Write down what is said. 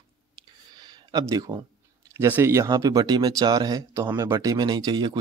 अब देखो जैसे यहाँ पे बटे में 4 है तो हमें बटे में नहीं चाहिए।